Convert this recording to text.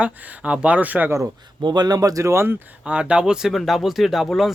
1211। Mobile number 01773311।